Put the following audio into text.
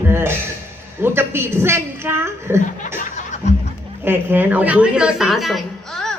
เออ กูจะบีบเส้นจ้า แก้แค้นเอาคืนที่มันสาสม เออ